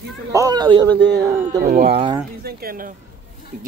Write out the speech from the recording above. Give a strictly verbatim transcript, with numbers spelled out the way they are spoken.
Hola, Dios bendiga. Wow. Dicen que no.